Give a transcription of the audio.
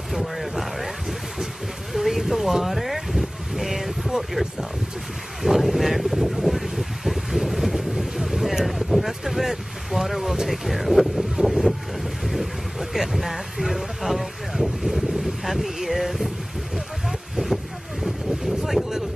To worry about it. Just leave the water and float yourself. Just lying there. And the rest of it, water will take care of. Look at Matthew, how happy he is. He's like a little